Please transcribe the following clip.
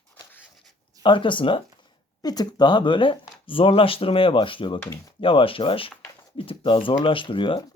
Arkasına bir tık daha böyle zorlaştırmaya başlıyor bakın. Yavaş yavaş bir tık daha zorlaştırıyor.